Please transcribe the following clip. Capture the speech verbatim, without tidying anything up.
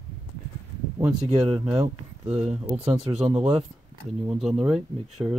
Once you get it out, the old sensor's on the left, the new one's on the right. Make sure